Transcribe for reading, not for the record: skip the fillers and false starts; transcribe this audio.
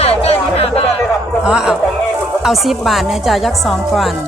อ๋อ เอา 10 บาทนะจ้ะ จักสองก้อน